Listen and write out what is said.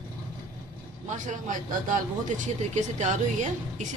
माशाअल्लाह हमारी दाल बहुत अच्छी तरीके से तैयार हुई है। इसी।